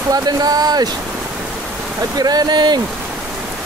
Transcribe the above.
Flooding, guys. Heavy raining.